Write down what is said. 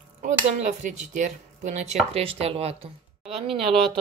O dăm la frigider până ce crește aluatul. La mine aluatul.